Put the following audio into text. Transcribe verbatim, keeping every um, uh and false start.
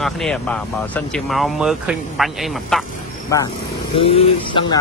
គ្នាបាទបើសិនជាមកមើលឃើញបាញ់អីមកតក់បាទគឺសឹង។